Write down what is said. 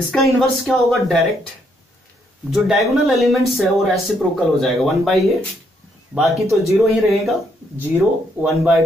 इसका इनवर्स क्या होगा, डायरेक्ट जो डायगोनल एलिमेंट्स है वो रेसिप्रोकल हो जाएगा 1 बाई ए, बाकी तो जीरो ही रहेगा, 0 1 बाई।